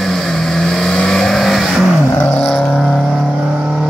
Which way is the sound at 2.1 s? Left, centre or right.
Left.